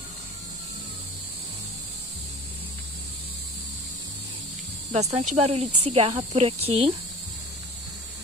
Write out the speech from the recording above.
Bastante barulho de cigarra por aqui.